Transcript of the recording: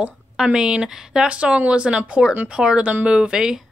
I mean, that song was an important part of the movie.